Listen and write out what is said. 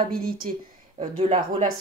De la relation.